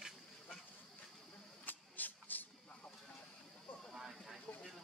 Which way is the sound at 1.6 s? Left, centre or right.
Left.